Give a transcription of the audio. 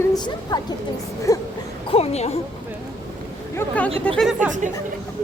İçine mi park ettiniz? Konya. Yok kanka, tepede park ettim.